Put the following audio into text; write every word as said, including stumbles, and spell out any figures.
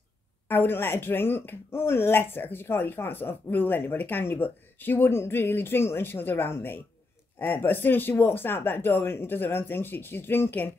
I wouldn't let her drink. I wouldn't let her, because you can't, you can't sort of rule anybody, can you? But she wouldn't really drink when she was around me. Uh, but as soon as she walks out that door and does her own thing, she, she's drinking.